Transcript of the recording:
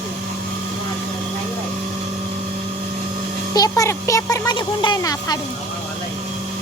Paper मध्ये गुंडाळ ना फाडून.